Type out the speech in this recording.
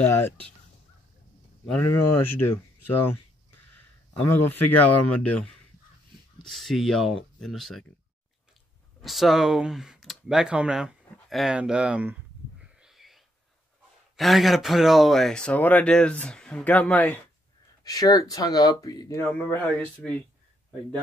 That I don't even know what I should do. So I'm gonna go figure out what I'm gonna do. See y'all in a second. So back home now, and now I gotta put it all away. So what I did is I've got my shirts hung up. You know, remember how it used to be like down